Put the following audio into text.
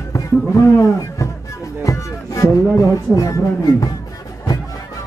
Ukhamawa, soldado Jach'a Lafrani.